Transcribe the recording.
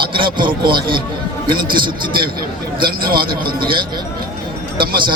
ಆಗ್ರಹಪೂರ್ವಕವಾಗಿ ವಿನಂತಿಸುತ್ತಿದ್ದೇವೆ. ಧನ್ಯವಾದಗಳೊಂದಿಗೆ ತಮ್ಮ ಸಹ.